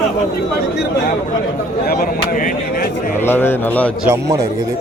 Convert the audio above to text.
நல்லாவே நல்லா ஜம்முன்னு இருக்குது.